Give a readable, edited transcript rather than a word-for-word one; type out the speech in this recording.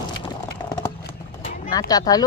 มาจอดถ่ายรูป